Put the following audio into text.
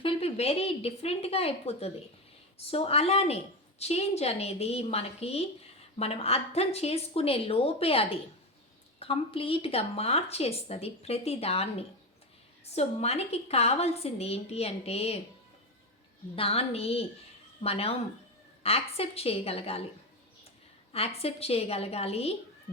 Will be very డిఫరెంట్గా అయిపోతుంది. So అలానే చేంజ్ అనేది మనకి మనం అర్థం చేసుకునే లోపే అది కంప్లీట్గా మార్చేస్తుంది ప్రతి దాన్ని. సో మనకి కావాల్సింది ఏంటి అంటే దాన్ని మనం యాక్సెప్ట్ చేయగలగాలి, యాక్సెప్ట్ చేయగలగాలి.